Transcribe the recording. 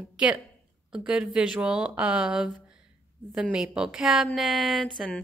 Get a good visual of the maple cabinets and